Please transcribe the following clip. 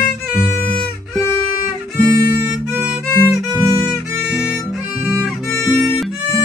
(no speech)